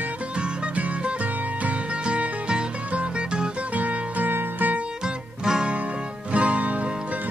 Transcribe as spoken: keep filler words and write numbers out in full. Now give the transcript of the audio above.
(no speech)